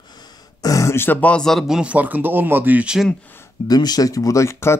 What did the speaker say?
İşte bazıları bunun farkında olmadığı için demişler ki buradaki kad.